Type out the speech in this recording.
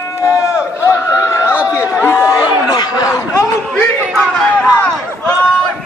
Fala, Pedro. Vamos, Pipa, caralho!